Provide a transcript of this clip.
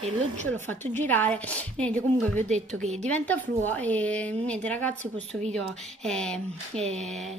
E l'ho fatto girare. Niente, comunque vi ho detto che diventa fluo e niente ragazzi, questo video è